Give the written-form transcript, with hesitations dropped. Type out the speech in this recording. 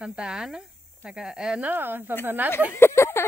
Santa Ana. Acá, no, Sonsonate.